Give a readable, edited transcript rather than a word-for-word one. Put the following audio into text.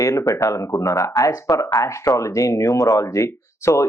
పేర్లు పెట్టాలనుకుంటున్నారా? As per astrology, numerology, so